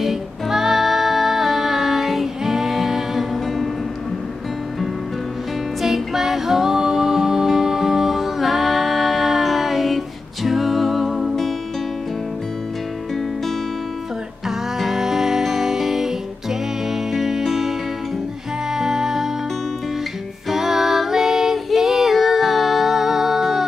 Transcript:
Take my hand, take my whole life too, for I can't help falling in love.